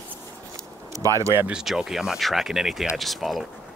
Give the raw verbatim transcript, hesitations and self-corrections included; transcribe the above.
By the way, I'm just joking. I'm not tracking anything. I just follow.